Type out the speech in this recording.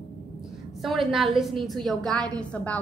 Someone is not listening to your guidance about